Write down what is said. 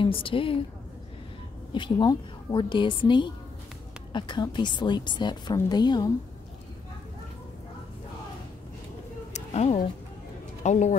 Too, if you want. Or Disney, a comfy sleep set from them. Oh Lord.